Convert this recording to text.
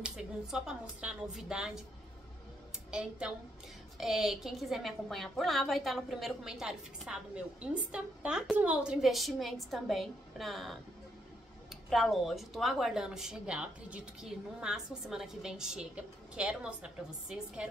Segundos só pra mostrar a novidade. Então, quem quiser me acompanhar por lá, vai estar no primeiro comentário fixado meu Insta, tá? Fiz um outro investimento também pra loja. Tô aguardando chegar, acredito que no máximo semana que vem chega. Quero mostrar pra vocês, quero